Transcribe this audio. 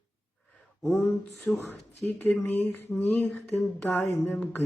Und züchtige mich nicht in deinem.